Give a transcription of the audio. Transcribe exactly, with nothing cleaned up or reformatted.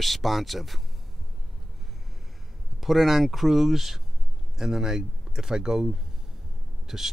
Responsive. I put it on cruise, and then I, if I go to